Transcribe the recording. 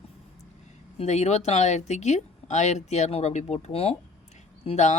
இந்த 24,000க்கு 1200 அப்படி போட்டுருவோம். இந்த.